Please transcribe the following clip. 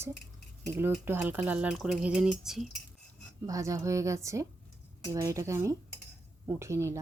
এগুলো একটু হালকা লাল লাল করে ভেজে নিচ্ছি। ভাজা হয়ে গেছে, এবার এটাকে আমি উঠিয়ে নিলাম।